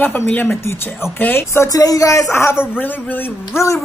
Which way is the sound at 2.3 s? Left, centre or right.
Left.